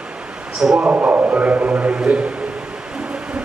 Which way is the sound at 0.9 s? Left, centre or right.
Right.